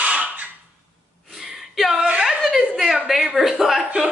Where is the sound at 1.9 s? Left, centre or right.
Right.